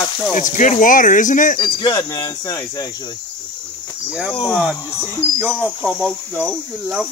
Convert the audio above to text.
It's good water, isn't it? It's good, man. It's nice, actually. Yeah, man. You see, you're gonna come out now. You love.